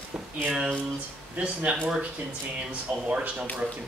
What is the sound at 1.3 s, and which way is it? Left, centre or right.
Speech, right.